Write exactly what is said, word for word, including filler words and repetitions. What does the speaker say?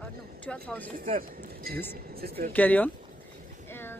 Uh, no, twelve thousand. Yes. Carry on. And.